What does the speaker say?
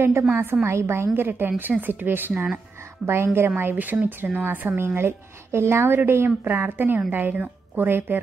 2 മാസമായി ഭയങ്കര ടെൻഷൻ സിറ്റുവേഷനാണ്. ഭയങ്കരമായി വിഷമിച്ചിരുന്നു ആ സമയങ്ങളിൽ. എല്ലാവരുടെയും പ്രാർത്ഥനയുണ്ടായിരുന്നു. കുറേ പേർ.